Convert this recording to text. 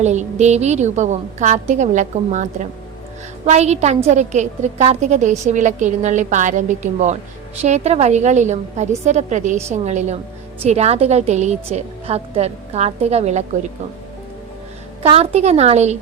ദേവീരൂപവും കാർത്തിക വിളക്കും മാത്രം. വൈകിട്ട് 5:30-ക്ക് തൃക്കാർത്തിക ദേശവിളക്ക് എഴുന്നള്ളിപ്പ് ആരംഭിക്കുമ്പോൾ ക്ഷേത്ര വഴികളിലും പരിസര പ്രദേശങ്ങളിലും ചിരാതുകൾ തെളിയിച്ച് ഭക്തർ കാർത്തിക വിളക്കൊരുക്കും. കാർത്തിക നാളിൽ